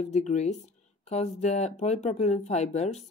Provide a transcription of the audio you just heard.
Degrees cause the polypropylene fibers.